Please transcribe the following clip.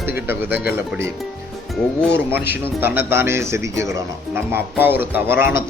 கற்றுக்கிட்ட விதங்கள் அப்படி. ஒவ்வொரு மனுஷனும் தன்னைத்தானே செதுக்கிக்கிடணும். நம்ம அப்பா ஒரு தவறான